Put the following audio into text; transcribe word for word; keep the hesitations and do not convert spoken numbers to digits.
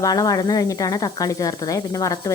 സവാള വഴന്ന് കഴിഞ്ഞിട്ടാണ് തക്കാളി ചേർത്തത്. പിന്നെ വറുത്ത്.